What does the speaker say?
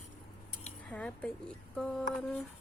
หาไปอีกก่อน